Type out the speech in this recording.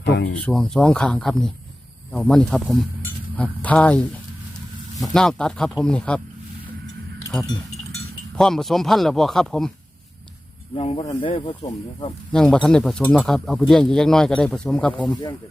ตกสวงสองข้างครับนี่ เอามานี่ครับผม ครับท้าย บักนาวตัดครับผมนี่ครับ ครับนี่ พร้อมผสมพันธุ์แล้วบ่ครับผม ยังบ่ทันได้ผสมนะครับ ยังบ่ทันได้ผสมนะครับเอาไปเลี้ยงอีกเล็กน้อยก็ได้ผสมครับผม เลี้ยง